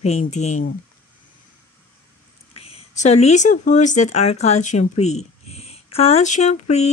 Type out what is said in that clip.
Painting. So, list of foods that are calcium-free. Calcium-free.